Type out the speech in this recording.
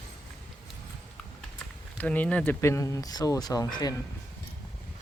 ตัวนี้น่าจะเป็นโซ่สองเส้น